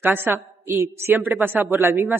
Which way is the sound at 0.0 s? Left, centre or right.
Right.